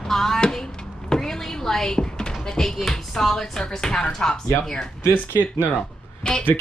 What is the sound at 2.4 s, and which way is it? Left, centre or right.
Speech, centre.